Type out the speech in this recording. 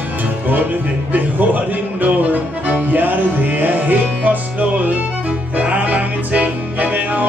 Bunde det hurtigt noget. Hjertet det er helt forslået. Der er mange ting, jeg gerne.